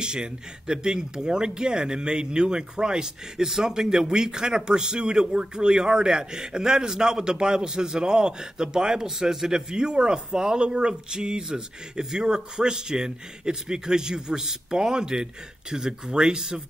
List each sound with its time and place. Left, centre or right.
0.0 s a man's voice: right
9.8 s a man's voice: right